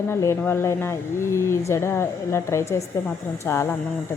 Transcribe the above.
లేని వాళ్ళైనా ఈ జడ ఇలా ట్రై చేస్తే మాత్రం చాలా అందంగా ఉంటుంది.